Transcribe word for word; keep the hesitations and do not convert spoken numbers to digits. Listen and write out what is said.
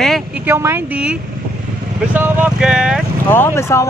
Eh, iki omahe ndi? Besowo, guys. Oh, Besowo.